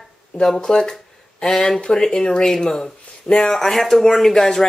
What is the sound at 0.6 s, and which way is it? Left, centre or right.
Speech, centre.